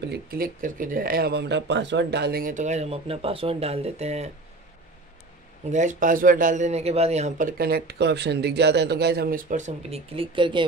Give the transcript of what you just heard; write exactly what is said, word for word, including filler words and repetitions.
Click करके जो है हम अपना पासवर्ड डाल देंगे। तो गाइस हम अपना पासवर्ड डाल देते हैं। गाइस पासवर्ड डाल देने के बाद यहाँ पर कनेक्ट का ऑप्शन दिख जाता है। तो गाइस हम इस पर सिंपली क्लिक करके।